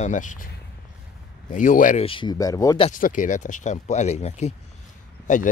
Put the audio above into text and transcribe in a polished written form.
Jó erős hűber volt, de ez tökéletes tempó, elég neki. Egyre.